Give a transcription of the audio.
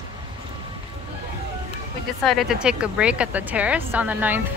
We decided to take a break at the terrace on the 9th